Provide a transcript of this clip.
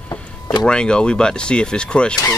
Durango, we about to see if it's crush proof.